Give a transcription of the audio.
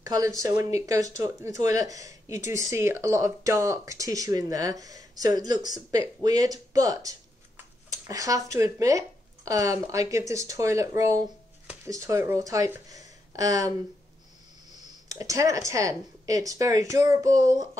Coloured, so when it goes to the toilet, you do see a lot of dark tissue in there, so it looks a bit weird. But I have to admit, I give this toilet roll type, a 10 out of 10. It's very durable.